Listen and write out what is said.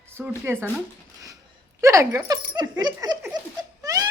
Suit కేసాను.